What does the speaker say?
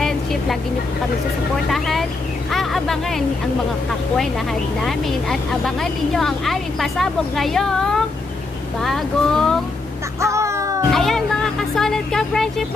Friendship, lagi niyo po kami susuportahan. Aabangan ang mga kakwelahan namin at abangan ninyo ang aming pasabog ngayong bagong taon. Ayan mga kasolid ka friendship.